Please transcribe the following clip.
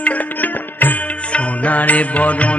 সোনার বরণ।